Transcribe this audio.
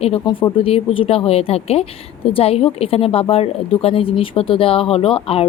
এরকম ফটো দিয়ে পুজোটা হয়ে থাকে। তো যাই হোক, এখানে বাবার দোকানে জিনিসপত্র দেওয়া হলো। আর